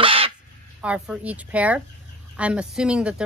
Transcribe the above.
Are for each pair. I'm assuming that they're